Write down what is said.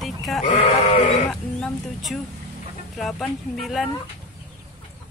3, 4, 5, 6, 7, 8, 9.